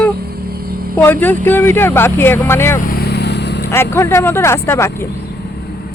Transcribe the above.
50 kilometre বাকি, মানে 1 ঘন্টার মতো রাস্তা বাকি।